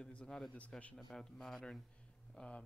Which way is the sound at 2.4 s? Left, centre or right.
Left.